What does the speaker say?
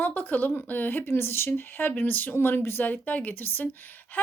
Ama bakalım hepimiz için, her birimiz için umarım güzellikler getirsin.